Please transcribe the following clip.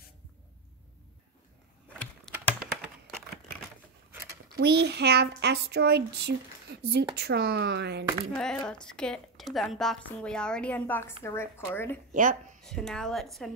We have Asteroid Zeutron. Alright, let's get to the unboxing. We already unboxed the Ripcord. Yep. So now let's